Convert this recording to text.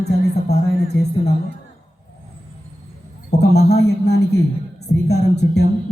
చాలీసా పారాయణ చేస్తున్నాము. ఒక మహాయజ్ఞానికి శ్రీకారం చుట్టాం.